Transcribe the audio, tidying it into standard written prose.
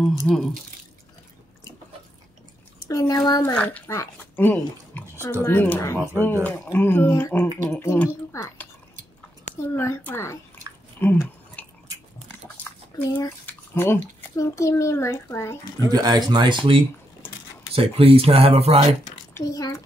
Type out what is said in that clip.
And I want my fry. Stuff it in your mouth like that. Yeah. Give me fry. Give me my fry. Yeah. Give me my fry. You can ask nicely. Say, please, can I have a fry? We have.